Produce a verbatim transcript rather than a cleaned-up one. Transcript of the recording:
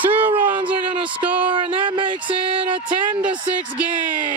Two runs are gonna score, and that makes it a ten to six game.